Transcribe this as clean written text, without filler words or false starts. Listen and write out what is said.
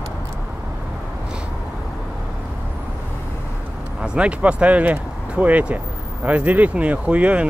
А знаки поставили, тьфу, эти разделительные хуевины.